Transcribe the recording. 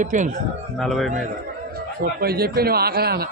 చెప్పాను. 40 మీద. 30 చెప్పాను ఆఖరాన.